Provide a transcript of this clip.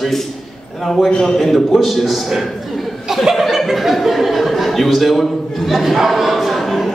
Street, and I wake up in the bushes. You was there with me?